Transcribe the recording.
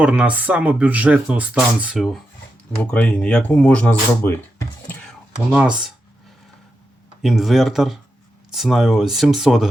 На саму бюджетну станцію в Україні, яку можна зробити. У нас інвертор, ціна його 700.